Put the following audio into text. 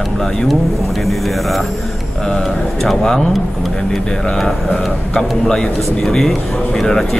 Melayu, kemudian di daerah Cawang, kemudian di daerah Kampung Melayu itu sendiri, di daerah.